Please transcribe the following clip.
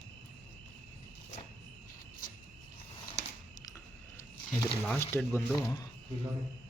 ಇದ್ರ last date ಬಂದು.